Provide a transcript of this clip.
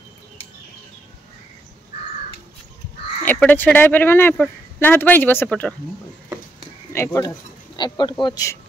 ଏପଟେ ଛିଡ଼ା ହେଇପାରିବ ନା ଏପଟ ନା ହାତ ପାଇଯିବ ସେପଟର? ଏପଟକୁ ଅଛି।